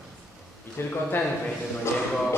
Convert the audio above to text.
I tylko ten wejdzie do niego.